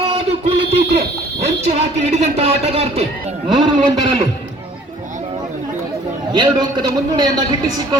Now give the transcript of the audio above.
ಕುಳಿತಿದ್ರು ಹೊಂಚು ಹಾಕಿ ಹಿಡಿದಂತಹ ಆಟಗಾರ್ತಿ. 3-1ರಲ್ಲಿ 2 ಅಂಕದ ಮುನ್ನಡೆಯನ್ನ ಗಿಟ್ಟಿಸಿಕೊಂಡು.